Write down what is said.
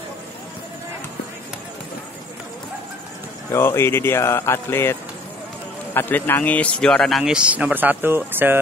Yo, ini dia atlet nangis, juara nangis nomor 1.